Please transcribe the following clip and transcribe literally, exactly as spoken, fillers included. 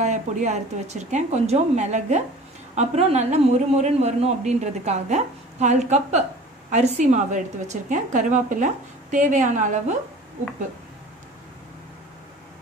பொடியாக அறுத்து வச்சுருக்கேன். கொஞ்சம் மிளகு, அப்புறம் நல்லா மொறுமொறுன்னு வரணும் அப்படின்றதுக்காக கால் கப் அரிசி மாவு எடுத்து வச்சுருக்கேன். கருவேப்பிலை, தேவையான அளவு உப்பு.